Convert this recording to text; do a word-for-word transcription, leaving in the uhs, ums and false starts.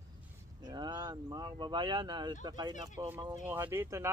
Yan, mga kababayan, ah, ito kayo na po mangunguha dito na.